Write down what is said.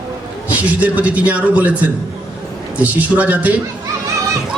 শিশুদের প্রতি তিনি আরও বলেছেন যে শিশুরা যাতে